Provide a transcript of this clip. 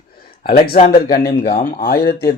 Alexander Cunningham 18